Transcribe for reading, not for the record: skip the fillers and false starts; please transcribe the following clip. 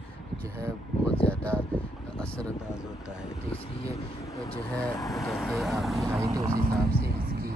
जो है बहुत ज़्यादा असरअंदाज होता है। तो इसलिए जो है जैसे आपकी हाइट है उस हिसाब से इसकी।